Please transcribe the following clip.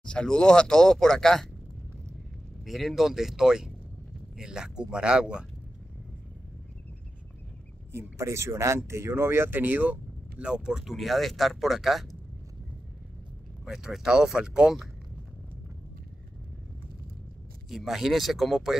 Saludos a todos por acá. Miren dónde estoy, en las Cumaraguas. Impresionante, yo no había tenido la oportunidad de estar por acá. Nuestro estado Falcón. Imagínense cómo puede